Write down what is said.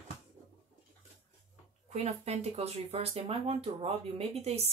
Queen of Pentacles reversed. They might want to rob you. Maybe they